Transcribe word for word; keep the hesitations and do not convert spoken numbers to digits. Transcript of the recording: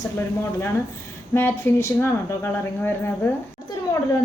ഒരു മോഡലാണ്. മാറ്റ് ഫിനിഷിംഗ് ആണ് കേട്ടോ കളറിങ് വരുന്നത്. അടുത്തൊരു മോഡൽ.